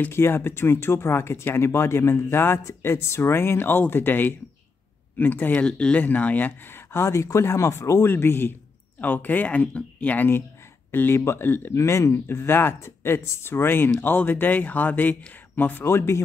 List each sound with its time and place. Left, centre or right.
0.1 s speech: left
5.5 s speech: centre
11.7 s speech: left